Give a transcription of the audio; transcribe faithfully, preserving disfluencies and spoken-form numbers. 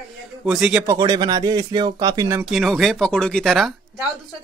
उसी के पकौड़े बना दिए, इसलिए वो काफी नमकीन हो गए पकौड़ों की तरह। जाओ दूसरा।